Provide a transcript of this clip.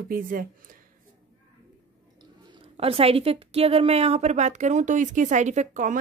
Rupees है। और side effect की अगर मैं यहाँ पर बात करूँ तो इसके side effect common.